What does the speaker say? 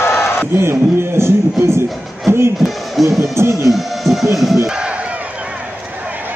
Again, we ask you to visit Green will continue to benefit.